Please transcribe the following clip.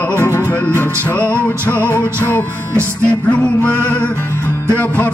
Bella ciao, ciao, ciao, ist die Blume der.